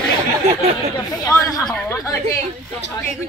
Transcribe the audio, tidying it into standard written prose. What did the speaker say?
Ces kuv.